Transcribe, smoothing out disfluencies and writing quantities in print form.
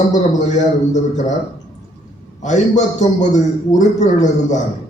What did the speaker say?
சிதம்பர முதலியார் இருந்திருக்கிறார். 59 உறுப்பினர்கள் இருந்தார்கள்.